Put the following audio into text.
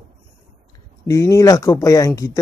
Di inilah keupayaan kita.